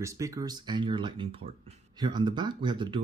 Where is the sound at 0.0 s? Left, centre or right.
Centre.